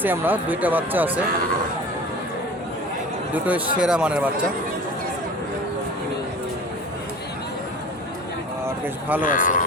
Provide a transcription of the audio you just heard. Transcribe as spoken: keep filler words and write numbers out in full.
আমরা দুইটা বাচ্চা আছে, দুটোই সেরা মানের বাচ্চা আর বেশ ভালো আছে।